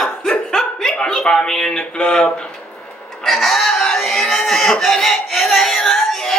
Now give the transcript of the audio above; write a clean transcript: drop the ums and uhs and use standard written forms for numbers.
Like, find me in the club.